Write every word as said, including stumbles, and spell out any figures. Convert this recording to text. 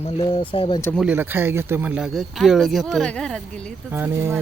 म्हणलं साहेबांच्या मुलीला खाया घेतोय म्हणलं, अगं केळ घेतोय. पोरं घरात गेली. आणि.